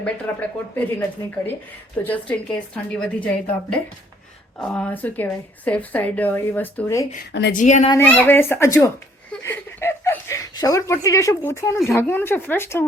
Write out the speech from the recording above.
Better આપણે કોટ પહેરીને જ નીકળીએ, તો just in case ઠંડી વધી જાય તો આપણે શું કહેવાય, સેફ સાઈડ એ વસ્તુ રહી. અને જીયાનાને હવે જો સવાર પડતી જશે, પૂછવાનું, જાગવાનું છે, ફ્રેશ થવાનું.